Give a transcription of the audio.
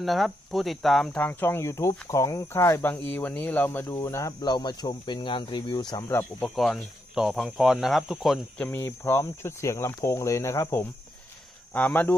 นะครับผู้ติดตามทางช่อง YouTube ของค่ายบางอีวันนี้เรามาดูนะครับเรามาชมเป็นงานรีวิวสำหรับอุปกรณ์ต่อพังพรนะครับ ทุกคนจะมีพร้อมชุดเสียงลำโพงเลยนะครับผม มาดู